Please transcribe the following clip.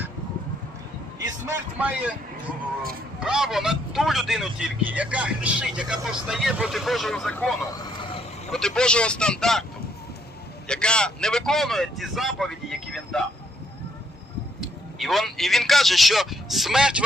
І смерть має право на ту людину тільки, яка грішить, яка повстає проти Божого закону, проти Божого стандарту, яка не виконує ті заповіді, які він дав. І він каже, що смерть.